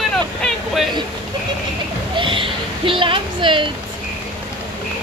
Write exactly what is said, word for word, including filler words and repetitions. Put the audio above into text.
A penguin. He loves it.